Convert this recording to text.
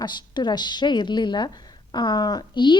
ಅಷ್ಟು ರಶ್ಶೇ ಇರಲಿಲ್ಲ. ಈ.